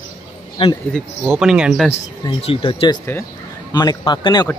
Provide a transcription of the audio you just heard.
and ఇది opening entrance నుంచి ఇటు వచ్చేస్తే మనకి పక్కనే ఒక